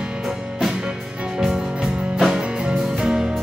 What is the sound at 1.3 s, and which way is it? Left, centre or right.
Music, centre.